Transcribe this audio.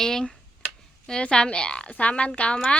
เอง เออ สามอันก็เอามา